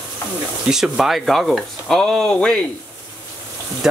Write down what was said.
No. You should buy goggles. Oh, wait.